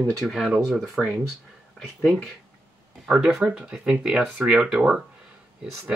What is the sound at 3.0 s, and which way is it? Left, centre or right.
Speech, centre.